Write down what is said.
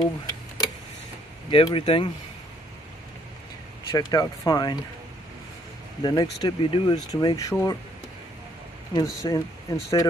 Everything checked out fine. The next step you do is to make sure instead